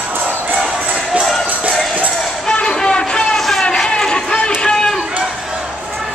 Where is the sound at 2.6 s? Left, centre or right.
Centre.